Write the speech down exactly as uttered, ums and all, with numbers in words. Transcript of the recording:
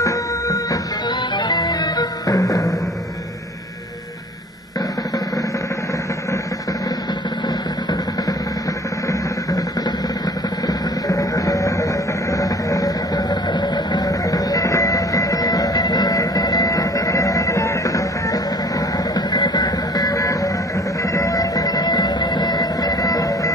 (no speech)